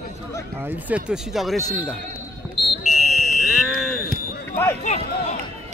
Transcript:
1세트 시작을 했습니다.